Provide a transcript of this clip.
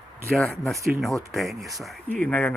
Для настільного теніса. І, мабуть,